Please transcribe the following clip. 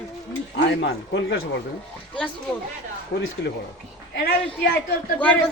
আইমান, কোন ক্লাসে পড়ো তুমি? ক্লাস 4। কোন স্কুলে পড়ো?